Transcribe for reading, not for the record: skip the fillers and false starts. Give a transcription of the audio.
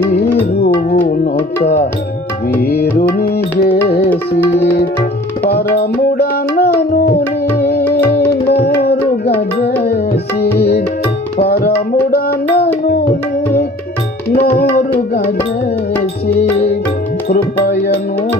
భీరువునొక వీరుని చేసి పరముడనను నీ నోరుగా చేసి, పరముడనను నీ నోరుగా చేసి కృపయను.